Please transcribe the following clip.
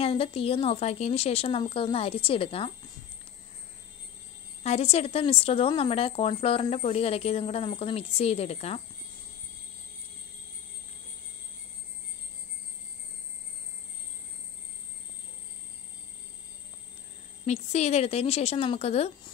അതിന്റെ തീയൊന്ന് ഓഫാക്കിയതിന് ശേഷം നമുക്കതൊന്ന് അരിച്ചെടുക്കാം. അരിച്ചെടുത്ത മിശ്രിതവും നമ്മുടെ കോൺഫ്ലവറിന്റെ പൊടി കലക്കിയതും കൂടെ നമുക്കൊന്ന് മിക്സ് ചെയ്തെടുക്കാം. മിക്സ് ചെയ്തെടുത്തതിന് ശേഷം നമുക്കത്